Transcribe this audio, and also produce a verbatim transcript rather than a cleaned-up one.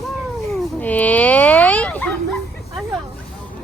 এই।